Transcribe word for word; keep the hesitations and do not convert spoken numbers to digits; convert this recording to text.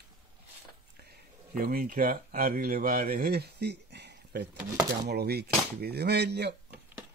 Si comincia a rilevare questi. Aspetta, mettiamolo qui che si vede meglio.